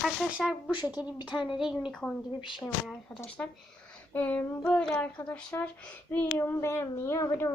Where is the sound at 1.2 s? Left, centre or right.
Centre.